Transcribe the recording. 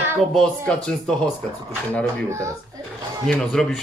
Matko Boska Częstochowska, co tu się narobiło teraz? Nie no, zrobił się.